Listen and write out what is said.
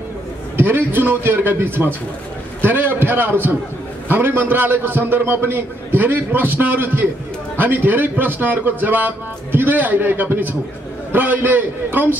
धेरै चुनौतीहरूका बीचमा छौँ, धेरै अप्ठ्याराहरू छन्। हाम्रै मन्त्रालयको सन्दर्भमा पनि धेरै प्रश्नहरू थिए, हामी धेरै प्रश्नहरूको जवाब दिँदै आइरहेका पनि छौँ र अहिले कम।